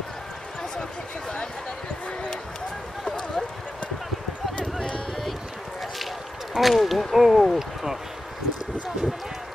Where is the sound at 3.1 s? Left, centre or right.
Centre.